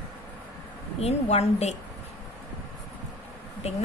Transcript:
In one day.